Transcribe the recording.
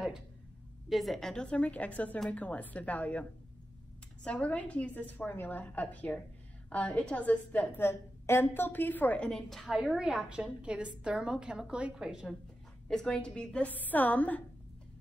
Is it endothermic, exothermic, and what's the value? So we're going to use this formula up here. It tells us that the enthalpy for an entire reaction, okay, this thermochemical equation, is going to be the sum